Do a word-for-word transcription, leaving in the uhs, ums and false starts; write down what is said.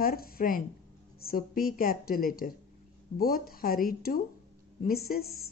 Her friend, so P capital letter. Both hurry to Missus.